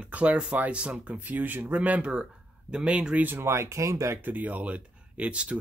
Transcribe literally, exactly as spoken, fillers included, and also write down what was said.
Clarified some confusion. Remember, the main reason why I came back to the OLED, it's to